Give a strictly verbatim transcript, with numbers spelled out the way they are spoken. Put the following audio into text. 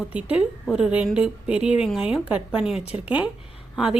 ஊற்றிட்டு ஒரு ரெண்டு பெரிய வெங்காயம் கட் பண்ணி வச்சுருக்கேன். அதை.